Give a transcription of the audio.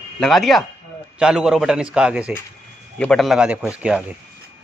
लगा दिया, चालू करो बटन इसका आगे से, ये बटन लगा देखो इसके आगे।